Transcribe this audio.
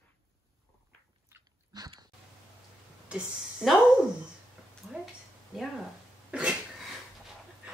No! What? Yeah.